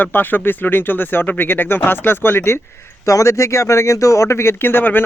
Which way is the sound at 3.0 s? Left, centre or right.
Left.